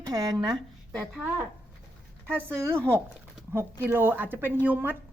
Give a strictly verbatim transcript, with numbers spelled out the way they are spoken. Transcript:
แพงนะ แต่ถ้าถ้าซื้อหก หกกิโลอาจจะเป็น humus.